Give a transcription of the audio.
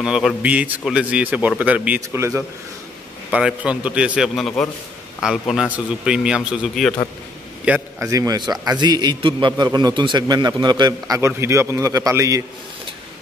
আপোনালোকৰ BH college যি আছে, বৰপেটাৰ BH কলেজৰ প্ৰায় ফ্ৰণ্টতে আছে আপোনালোকৰ আলপনা চুজুকি, প্ৰিমিয়াম চুজুকি। অৰ্থাৎ ইয়াত আজি মই আছোঁ। আজি এইটোত আপোনালোকৰ নতুন ছেগমেণ্ট, আপোনালোকে আগৰ ভিডিঅ' আপোনালোকে পালেই।